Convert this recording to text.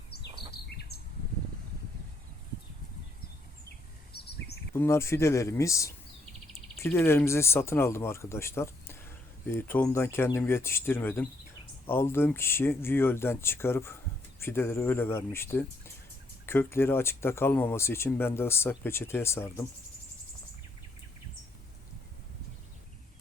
Bunlar fidelerimiz. Fidelerimizi satın aldım arkadaşlar. Tohumdan kendim yetiştirmedim. Aldığım kişi viyolden çıkarıp fideleri öyle vermişti. Kökleri açıkta kalmaması için ben de ıslak peçeteye sardım.